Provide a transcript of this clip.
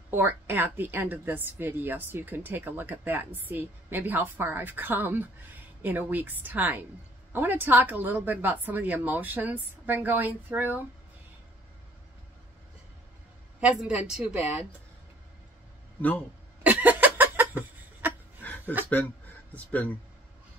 Or at the end of this video, so you can take a look at that and see maybe how far I've come in a week's time. I want to talk a little bit about some of the emotions I've been going through. Hasn't been too bad. No. It's been.